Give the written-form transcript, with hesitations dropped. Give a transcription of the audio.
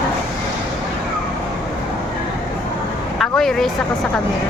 Ako, erase ako sa camera.